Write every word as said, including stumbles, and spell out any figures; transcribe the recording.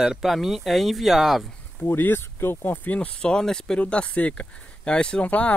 Para mim é inviável. Por isso que eu confino só nesse período da seca. Aí vocês vão falar, ah,